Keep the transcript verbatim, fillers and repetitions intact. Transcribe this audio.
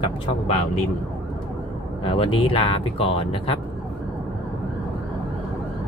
กับช่องบ่าวลิน วันนี้ลาไปก่อนนะครับ